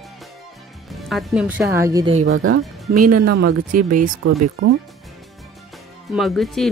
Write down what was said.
10 ನಿಮಿಷ ಆಗಿದೆ. ಇವಾಗ ಮೀನನ್ನು ಮಗುಚಿ ಬೇಯಿಸ್ಕೋಬೇಕು. ಮಗುಚಿ.